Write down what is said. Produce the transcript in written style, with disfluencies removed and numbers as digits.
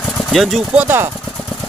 Ya njupuk ta.